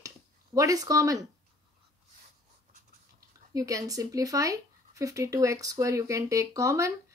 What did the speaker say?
What is common? You can simplify. 52x square you can take common.